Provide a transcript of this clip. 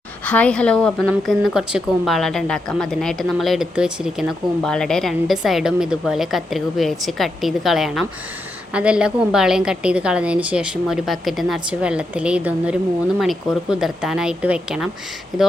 Hi hello, അപ്പോൾ നമുക്ക് ഇന്ന് കുറച്ച് കൂമ്പാളട ഉണ്ടാക്കാം. അതിനായിട്ട് നമ്മൾ എടുത്തു വെച്ചിരിക്കുന്ന കൂമ്പാളയുടെ രണ്ട് സൈഡും ഇതുപോലെ കത്രിക ഉപയോഗിച്ച് കട്ട് ചെയ്ത് കളയണം. അതെല്ലാ കൂമ്പാളയും കട്ട് ചെയ്ത് കളഞ്ഞതിന് ശേഷം ഒരു ബക്കറ്റ് നിറച്ച് വെള്ളത്തിൽ ഇതൊന്നൊരു 3 മണിക്കൂർ കുതിർത്താനായിട്ട് വെക്കണം. ഇത്.